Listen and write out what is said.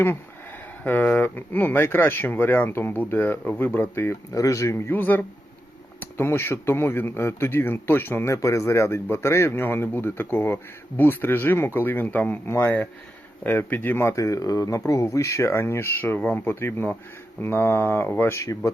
Ну, найкращим варіантом буде вибрати режим User, тому що тоді він точно не перезарядить батарею, в нього не буде такого boost режиму, коли він там має підіймати напругу вище, аніж вам потрібно на вашій батареї.